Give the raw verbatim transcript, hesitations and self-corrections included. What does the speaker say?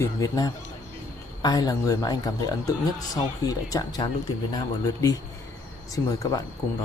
Tuyển Việt Nam. Ai là người mà anh cảm thấy ấn tượng nhất sau khi đã chạm trán đội tuyển Việt Nam ở lượt đi? Xin mời các bạn cùng đón.